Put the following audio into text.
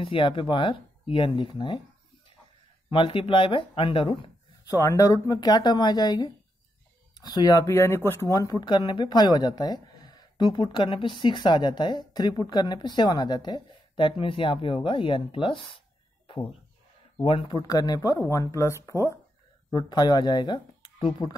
यहाँ पे बाहर एन लिखना है, multiply by under root. So under root में क्या टर्म आ जाएगी? सो यहाँ पे n equals to 1 put करने पे 5 आ जाता है, 2 पुट करने पे 6 आ जाता है, 3 पुट करने पे 7 आ जाता है। That means यहाँ पे होगा n plus 4। 1 put करने पर 1 प्लस 4 √5 आ जाएगा, 2 पुट।